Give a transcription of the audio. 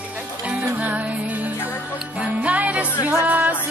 And the night is yours.